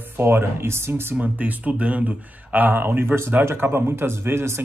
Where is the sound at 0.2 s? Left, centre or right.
Right.